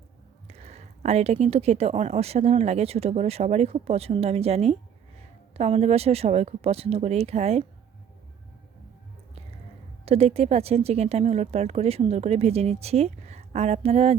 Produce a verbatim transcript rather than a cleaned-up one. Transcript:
আর এটা কিন্তু খেতে অসাধারণ লাগে, ছোটো বড় সবারই খুব পছন্দ আমি জানি। তো আমাদের বাসায় সবাই খুব পছন্দ করেই খায়। তো দেখতেই পাচ্ছেন চিকেনটা আমি উলট পালট করে সুন্দর করে ভেজে নিচ্ছি। আর আপনারা